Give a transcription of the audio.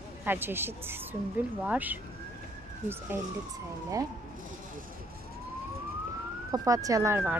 Her çeşit sümbül var. 150 TL. Papatyalar var.